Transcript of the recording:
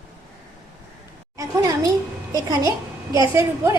এখন আমি এখানে গ্যাসের উপর